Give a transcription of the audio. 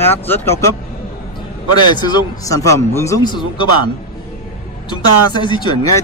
Rất cao cấp. Và để sử dụng sản phẩm, hướng dẫn sử dụng cơ bản, chúng ta sẽ di chuyển ngay.